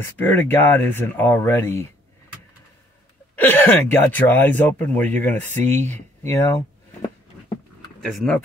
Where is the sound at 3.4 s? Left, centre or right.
Centre.